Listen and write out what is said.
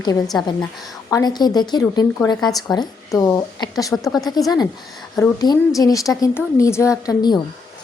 Table চাবেন না। অনেকেই দেখি রুটিন করে কাজ করে। তো একটা সত্য কথা কি জানেন, রুটিন জিনিসটা কিন্তু নিজেও একটা নিয়ম।